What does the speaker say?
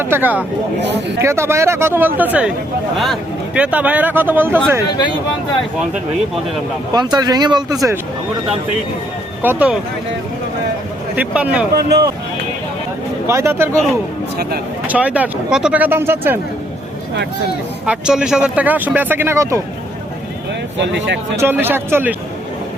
টাকা। ক্রেতা ভাইয়েরা কত বলতেছে? ক্রেতা ভাইয়েরা কত বলতেছে? 50 ভেঙে বলতেছে। কত? 53। কয় দাঁতের গরু? 6 দাঁত। কত টাকা দাম চাচ্ছেন? 48,000 টাকা। বেচা কিনা কত? 40 41।